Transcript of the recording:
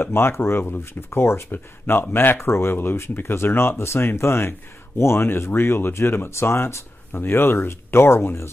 Microevolution, of course, but not macroevolution, because they're not the same thing. One is real legitimate science, and the other is Darwinism.